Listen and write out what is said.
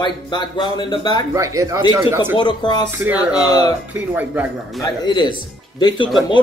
White background in the back. Right. And they took a motocross clear, clean white background. Yeah, it is. They took a